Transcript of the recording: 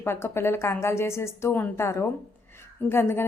పక్క పిల్లలు కంగాలు చేసేస్తూ ఉంటారు. ఇంకా అందుకని.